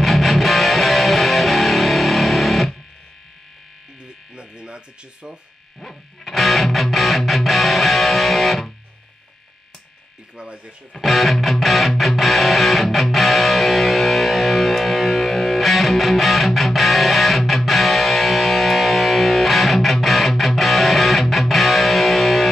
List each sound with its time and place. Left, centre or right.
0.0 s music: centre
4.4 s a sound: centre
5.8 s music: centre
10.3 s speech: centre
11.0 s music: centre